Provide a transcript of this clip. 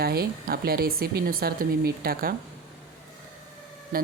आहे. आपल्या रेसिपीनुसार तुम्ही मीठ टाका.